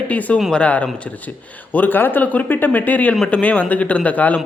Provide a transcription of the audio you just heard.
வெரைட்டிஸும் வர ஆரம்பிச்சிருச்சு. ஒரு காலத்தில் குறிப்பிட்ட மெட்டீரியல் மட்டுமே வந்துக்கிட்டு இருந்த காலம்.